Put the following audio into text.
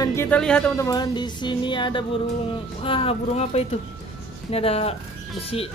Dan kita lihat teman-teman, di sini ada burung. Wah, burung apa itu? Ini ada besi.